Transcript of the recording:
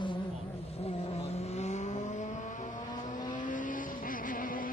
On.